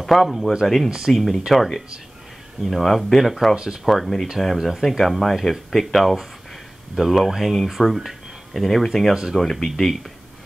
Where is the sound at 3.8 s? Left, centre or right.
Centre.